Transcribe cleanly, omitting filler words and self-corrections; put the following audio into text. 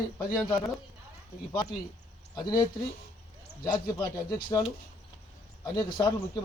15 తారీఖు ఈ పార్టీ అధినేత్రి, జాతీయ పార్టీ అధ్యక్షురాలు, అనేక సార్లు ముఖ్యమంత్రి.